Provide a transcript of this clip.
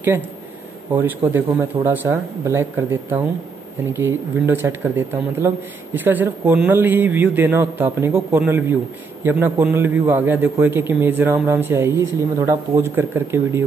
ठीक है, और इसको देखो मैं थोड़ा सा ब्लैक कर देता हूँ, यानी कि विंडो सेट कर देता हूँ। मतलब इसका सिर्फ कॉर्नल ही व्यू देना होता है अपने को, कॉर्नल व्यू। ये अपना कॉर्नल व्यू आ गया। देखो एक एक इमेज राम राम से आएगी, इसलिए मैं थोड़ा पॉज कर करके वीडियो।